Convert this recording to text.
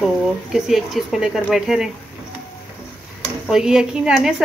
तो किसी एक चीज़ को लेकर बैठे रहें। और ये यकीन जाने।